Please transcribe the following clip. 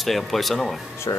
Stay in place anyway. Sure.